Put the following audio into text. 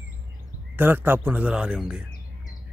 दरख्त आपको नज़र आ रहे होंगे।